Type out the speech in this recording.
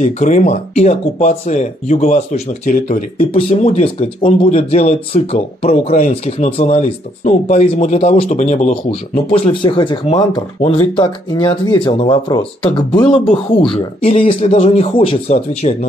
Крыма и оккупации юго-восточных территорий. И посему, дескать, он будет делать цикл про украинских националистов. Ну, по-видимому, для того, чтобы не было хуже. Но после всех этих мантр он ведь так и не ответил на вопрос. Так было бы хуже? Или если даже не хочется отвечать на